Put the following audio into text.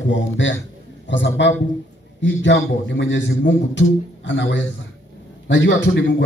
Kuwaombea kwa sababu hii jambo ni Mwenyezi Mungu tu anaweza. Najua tu ni Mungu.